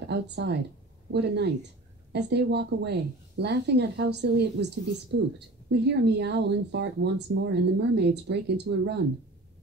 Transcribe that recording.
Outside. What a night. As they walk away, laughing at how silly it was to be spooked, we hear a meowling fart once more and the mermaids break into a run.